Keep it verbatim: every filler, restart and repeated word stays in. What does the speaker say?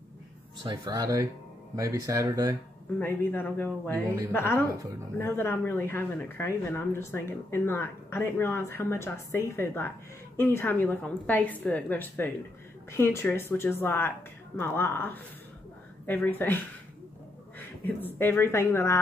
Say Friday, maybe Saturday. Maybe that'll go away. But I don't no know that I'm really having a craving. I'm just thinking, and like, I didn't realize how much I see food. Like, anytime you look on Facebook, there's food. Pinterest, which is like my life. Everything. It's everything that I